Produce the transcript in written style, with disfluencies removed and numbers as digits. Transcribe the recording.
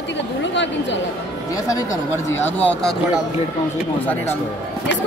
धुलो गरिदिन्छ होला। जैसा भी करो मर्जी, अदुवा होता है अदुवा डाल दो, सारी डाल दो।